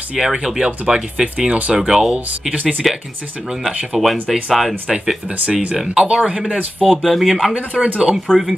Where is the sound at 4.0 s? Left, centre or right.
Centre.